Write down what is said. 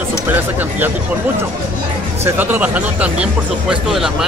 Supera esa cantidad y por mucho. Se está trabajando también, por supuesto, de la mano.